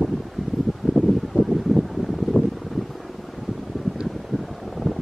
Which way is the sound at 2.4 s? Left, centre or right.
Left.